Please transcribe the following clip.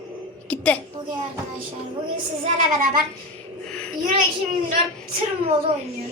Gitti. Okey arkadaşlar, bugün sizlerle beraber Euro 2024 tır modu oynuyoruz.